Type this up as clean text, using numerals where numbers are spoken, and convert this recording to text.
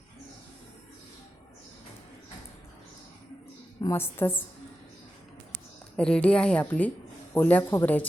मस्तच रेडी आहे आपली ओल्या खोबऱ्याची.